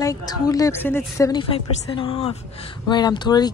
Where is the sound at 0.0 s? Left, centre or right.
Centre.